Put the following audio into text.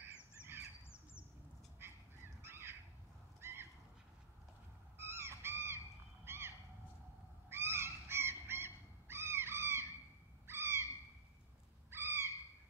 (no speech)